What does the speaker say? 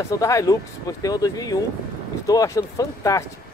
Da Hilux, pois tem uma 2001, estou achando fantástica.